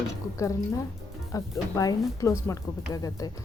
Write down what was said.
ಕುಕ್ಕರನ್ನು ಬಾಯಿನ close ಮಾಡ್ಕೋಬೇಕಾಗತ್ತೆ.